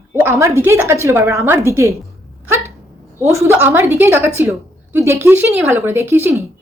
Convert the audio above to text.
ও আমার দিকেই তাকাচ্ছিল বারবার, আমার দিকেই। হাট, ও শুধু আমার দিকেই তাকাচ্ছিল। তুই দেখিসই নি, ভালো করে দেখিসই নি।